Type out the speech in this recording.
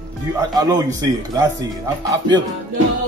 I know you see it, because I see it. I feel it.